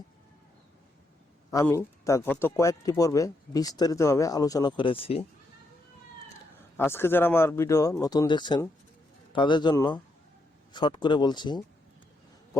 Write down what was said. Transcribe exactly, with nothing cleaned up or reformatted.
আমি তা গত কয়েকটি পর্বে বিস্তারিতভাবে আলোচনা করেছি। আজকে যারা আমার ভিডিও নতুন দেখছেন, তাদের জন্য শর্ট করে বলছি।